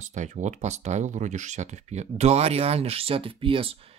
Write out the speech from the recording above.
Ставить. Вот, поставил вроде 60 FPS. Да, реально 60 FPS.